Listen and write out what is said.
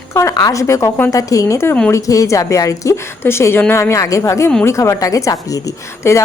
কারণ আসবে কখন তা ঠিক নেই, তো মুড়ি খেয়েই যাবে আর কি। তো সেই জন্য আমি আগে ভাগে মুড়ি খাবারটাকে চাপিয়ে দিই। তো এই।